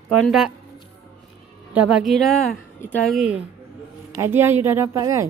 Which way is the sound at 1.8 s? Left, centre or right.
Centre.